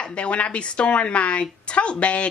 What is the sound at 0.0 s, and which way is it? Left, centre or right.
A woman's voice, left.